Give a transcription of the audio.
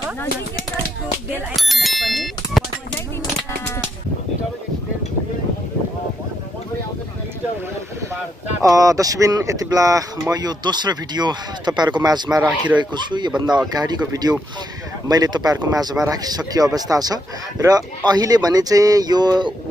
नजिकै रहेको बेल आइकनलाई पनि बजाइदिनुहोला। दर्शकवृन्द, यति बेला म यो दोस्रो भिडियो तपाईहरुको माझमा राखिरहेको छु। योभन्दा अगाडिको भिडियो मैले तपाईहरुको माझमा राखिसकेको अवस्था छ र अहिले भने चाहिँ यो।